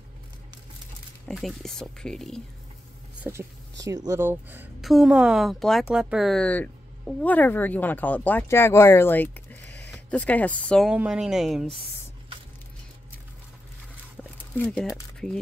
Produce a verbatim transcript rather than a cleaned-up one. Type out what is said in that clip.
I think he's so pretty. Such a cute little puma, black leopard, whatever you want to call it, black jaguar. Like, this guy has so many names. Look at that pretty.